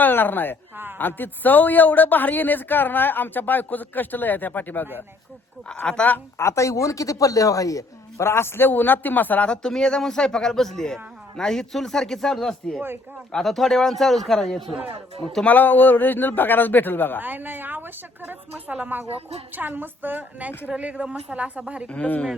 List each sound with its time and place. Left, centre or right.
0.0 s a woman's voice: left
5.8 s a man's voice: centre
6.3 s speech: left
8.2 s speech: left
9.5 s a man's voice: centre
15.4 s speech: left
17.2 s a woman's voice: right
21.8 s speech: left